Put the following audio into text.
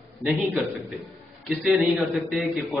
नहीं कर सकते। इसलिए नहीं कर सकते कि।